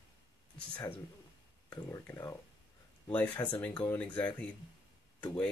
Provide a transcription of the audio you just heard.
It just hasn't been working out. Life hasn't been going exactly the way.